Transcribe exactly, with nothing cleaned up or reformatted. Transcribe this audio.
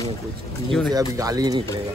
कुछ मुंह से अभी गाली ही निकलेगा।